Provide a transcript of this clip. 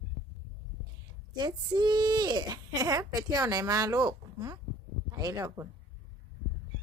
เจสซี่ ไปเที่ยวไหนมาลูกหึไปแล้วคุณ